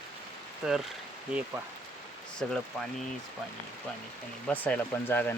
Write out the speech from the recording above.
तर हे पहा, सगळं पाणीच पाणी, पाणीच पाणी, बसायला पण जागा.